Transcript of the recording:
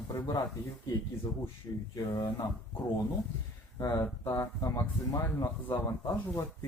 Прибирати гілки, які загущують нам крону, та максимально завантажувати.